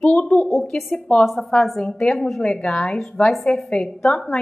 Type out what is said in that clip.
Tudo o que se possa fazer em termos legais vai ser feito tanto na